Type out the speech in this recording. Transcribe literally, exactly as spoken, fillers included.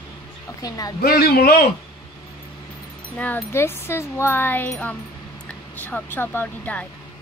Okay, now Better leave him alone. Now this is why um Chop Chop already died.